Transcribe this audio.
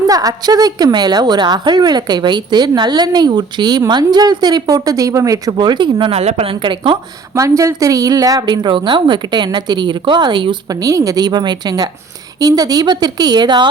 அந்த அட்சதைக்கு மேலே ஒரு அகல் விளக்கை வைத்து நல்லெண்ணெய் ஊற்றி மஞ்சள் திரி போட்டு தீபம் ஏற்றும் பொழுது இன்னும் நல்ல பலன் கிடைக்கும். மஞ்சள் திரி இல்லை அப்படின்றவங்க உங்ககிட்ட என்ன திரி இருக்கோ அதை யூஸ் பண்ணி நீங்கள் தீபம் ஏற்றுங்க. இந்த தீபத்திற்கு ஏதாவது